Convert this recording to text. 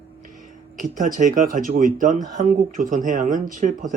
기타 제가 가지고 있던 한국조선해양은 7%,